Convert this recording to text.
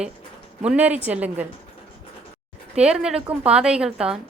முன்னேறிச் செல்லுங்கள். தேர்ந்தெடுக்கும் பாதைகள்தான்.